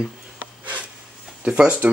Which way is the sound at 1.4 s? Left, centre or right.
Right.